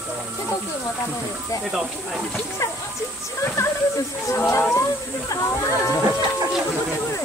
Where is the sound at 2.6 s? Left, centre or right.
Left.